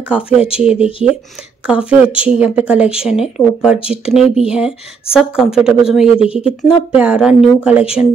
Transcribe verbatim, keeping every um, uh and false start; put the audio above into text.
काफ़ी अच्छी है, देखिए काफ़ी अच्छी यहाँ पे कलेक्शन है। ऊपर जितने भी हैं सब कंफर्टेबल में। ये देखिए कितना प्यारा न्यू कलेक्शन।